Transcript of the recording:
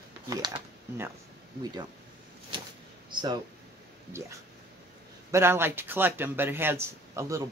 Yeah, no, we don't. So, yeah. But I like to collect them, but it has a little